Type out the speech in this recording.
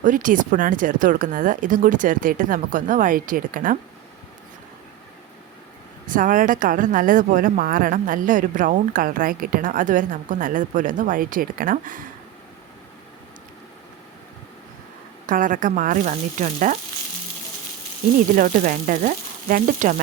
1 ടീസ്പൂണാണ് ചേർത്ത് കൊടുക്കുന്നത്. ഇതും കൂടി ചേർത്തിട്ട് നമുക്കൊന്ന് വഴറ്റിയെടുക്കണം. സവാളയുടെ കളർ നല്ലതുപോലെ മാറണം, നല്ലൊരു ബ്രൗൺ കളറായി കിട്ടണം. അതുവരെ നമുക്ക് നല്ലതുപോലെ ഒന്ന് വഴറ്റിയെടുക്കണം. കളറൊക്കെ മാറി വന്നിട്ടുണ്ട്. ഇനി ഇതിലോട്ട് വേണ്ടത് 2